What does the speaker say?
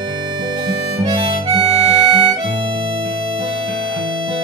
(no speech)